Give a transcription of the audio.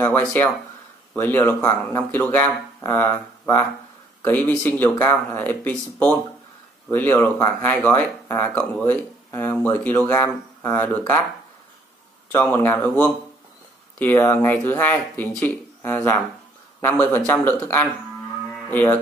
White Cell với liều là khoảng 5 kg và cấy vi sinh liều cao là Episipon với liều là khoảng 2 gói cộng với 10 kg đường cát cho 1.000 mét vuông. Thì ngày thứ hai thì anh chị giảm 50% lượng thức ăn. Thì.